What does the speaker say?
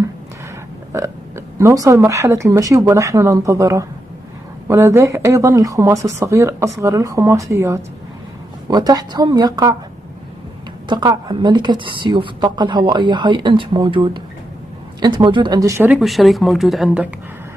نوصل مرحلة المشيب ونحن ننتظره. ولديه أيضا الخماس الصغير أصغر الخماسيات، وتحتهم تقع ملكة السيوف، الطاقة الهوائية. هاي أنت موجود عند الشريك والشريك موجود عندك.